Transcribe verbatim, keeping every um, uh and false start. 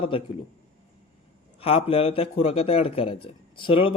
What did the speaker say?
अर्धा किलो हा आपल्याला त्या खुराकात ॲड करायचा आहे. सरळ.